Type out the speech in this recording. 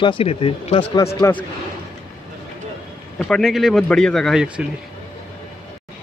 Class ही रहते हैं, class class class. पढ़ने के लिए बहुत बढ़िया जगह है एक्चुअली।